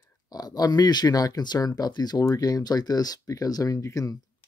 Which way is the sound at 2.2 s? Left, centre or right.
Left.